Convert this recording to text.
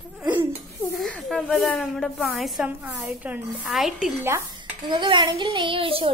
അപ്പൊ നമ്മുടെ പായസം ആയിട്ടുണ്ട്. ആയിട്ടില്ല, നിങ്ങൾക്ക് വേണമെങ്കിൽ നെയ്യ് ഒഴിച്ചു.